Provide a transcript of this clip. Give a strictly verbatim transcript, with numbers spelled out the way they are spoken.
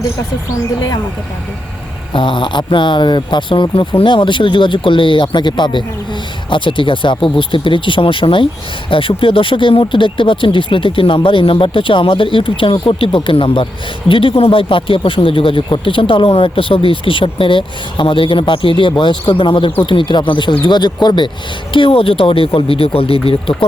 ওদের কাছে ফোন দিলেই আমাকে পাবে। আহ, আপনার পার্সোনাল কোনো ফোন নেই, আমাদের সাথে যোগাযোগ করলে আপনাকে পাবে। হ্যাঁ হ্যাঁ। আচ্ছা ঠিক আছে আপু, বুঝতে পেরেছি, সমস্যা নাই। আহ, সুপ্রিয় দর্শক, এই মুহূর্তে দেখতে পাচ্ছেন ডিসপ্লেতে একটি নাম্বার, এই নাম্বারটা হচ্ছে আমাদের ইউটিউব চ্যানেল কর্তৃপক্ষের নাম্বার। যদি কোনো ভাই পাখি আপুর সঙ্গে যোগাযোগ করতে চান তাহলে ওনার একটা ছবি স্ক্রিনশট মেরে আমাদের এখানে পাঠিয়ে দিয়ে ভয়েস করবেন, আমাদের প্রতিনিধিরা আপনাদের সাথে যোগাযোগ করবে। কেউ অযথা audio call video call দিয়ে বিরক্ত করবে।